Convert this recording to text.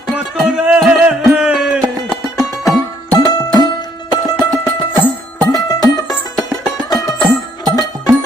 কত রে।